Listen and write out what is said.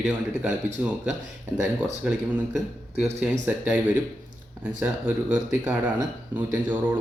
കണ്ടിട്ട് കളിപ്പിച്ച് നോക്കുക. എന്തായാലും കുറച്ച് കളിക്കുമ്പോൾ നിങ്ങൾക്ക് തീർച്ചയായും സെറ്റായി വരും. എന്നുവെച്ചാൽ ഒരു വെർത്തി കാർഡാണ്. 105 ഓവറോൾ.